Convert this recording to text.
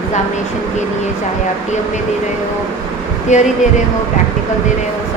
Examination के लिए, चाहे आप TMA दे रहे हो, थियोरी दे रहे हो, प्रैक्टिकल दे रहे हो।